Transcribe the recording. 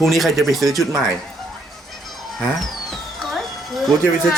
รุ่งนี้ใครจะไปซื้อชุดใหม่ ฮะ กูจะไปซื้อ